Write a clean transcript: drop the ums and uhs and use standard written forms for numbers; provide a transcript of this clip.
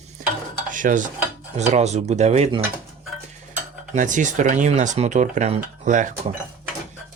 Щас зразу буде видно. На цій стороні в нас мотор прям легко.